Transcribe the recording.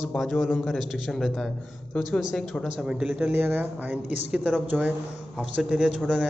बाजू वालों का रेस्ट्रिक्शन रहता है, तो उसकी वजह से एक छोटा सा वेंटिलेटर लिया गया एंड इसकी तरफ जो है ऑफसेट एरिया छोड़ा गया।